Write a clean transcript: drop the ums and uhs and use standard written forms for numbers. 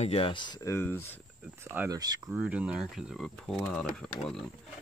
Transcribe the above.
My guess is it's either screwed in there because it would pull out if it wasn't.